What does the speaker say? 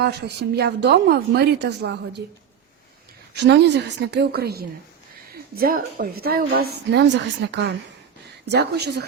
Ваша сім'я вдома в мирі та злагоді. Шановні захисники України, вітаю вас з Днем захисника. Дякую, що захищаєте.